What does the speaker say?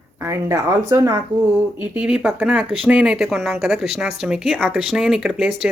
And also నాకు ఈ TV పక్కన కృష్ణయ్యని అయితే కొన్నాం కదా కృష్ణాష్టమికి, ఆ కృష్ణయ్యని ఇక్కడ ప్లేస్.